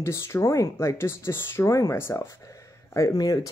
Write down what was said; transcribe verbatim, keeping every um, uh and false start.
Destroying, like just destroying myself. I mean, it would